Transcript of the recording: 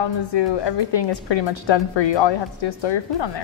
Kalamazoo, everything is pretty much done for you. All you have to do is throw your food on there.